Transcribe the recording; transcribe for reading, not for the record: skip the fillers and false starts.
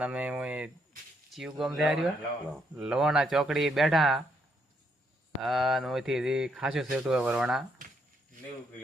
અમે હું ચિયુ ગામ થી આવ્યો, લવાણા ચોકડી બેઠા અને ઓથી ખાસું સેટું વરવાણા.